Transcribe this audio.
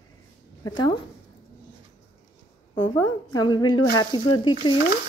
बताओ। Over. Now we will do happy birthday to you.